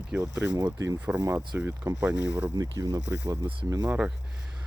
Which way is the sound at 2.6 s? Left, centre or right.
Right.